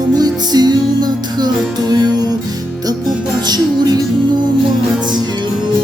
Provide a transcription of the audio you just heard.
Летів над хатою та побачив рідну матір.